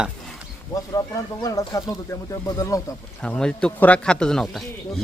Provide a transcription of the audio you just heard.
वासरू आपण आणतो वरडाच खात नव्हतो, त्यामुळे त्या बदल नव्हता आपण. हा, म्हणजे तो खुराक खातच नव्हता.